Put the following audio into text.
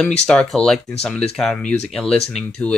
Let me start collecting some of this kind of music and listening to it.